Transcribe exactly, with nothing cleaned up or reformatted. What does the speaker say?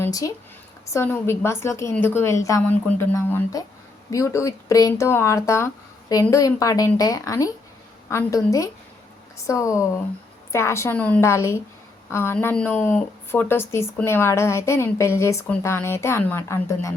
నుంచి. సో నువ్వు బిగ్ బాస్లోకి ఎందుకు వెళ్తాం అనుకుంటున్నావు అంటే, బ్యూటీ విత్ బ్రెయిన్తో ఆడతా, రెండు ఇంపార్టెంటే అని అంటుంది. సో ఫ్యాషన్ ఉండాలి, నన్ను ఫొటోస్ తీసుకునేవాడు అయితే నేను పెళ్లి చేసుకుంటా అని అయితే అనమాట అంటుంది.